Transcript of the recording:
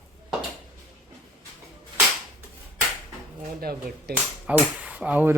ഓന്റെ വെട്ട്. ഔ, ആ ഒരു.